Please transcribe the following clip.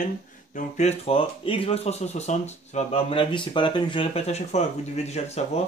Donc PS3, Xbox 360, ça va, à mon avis c'est pas la peine que je répète à chaque fois, vous devez déjà le savoir.